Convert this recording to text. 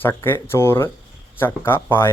ചോറ്, ചക്ക, പായ.